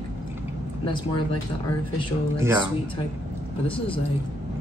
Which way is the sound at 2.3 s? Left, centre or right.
Centre.